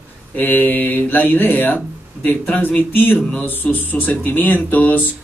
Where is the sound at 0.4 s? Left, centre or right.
Left.